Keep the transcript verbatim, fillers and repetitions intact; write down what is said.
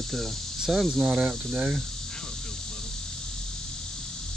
The sun's not out today. Now it feels better.